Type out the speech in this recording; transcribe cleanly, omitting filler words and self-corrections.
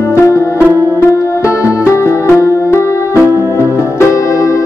(no speech)